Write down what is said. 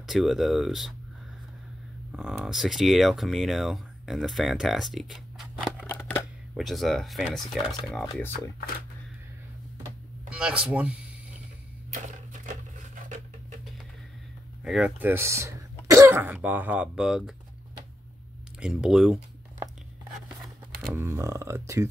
Two of those. 68 El Camino and the Fantastique, which is a fantasy casting, obviously. Next one. I got this Baja Bug in blue from